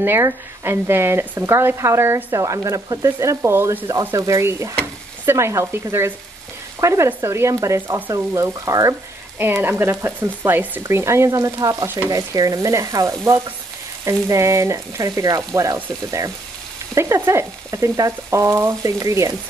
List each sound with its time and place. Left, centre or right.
0.0 s speech: right
2.3 s frying: right
3.9 s speech: right
7.2 s frying: right
9.4 s speech: right
10.8 s frying: right
16.9 s speech: right
17.9 s frying: right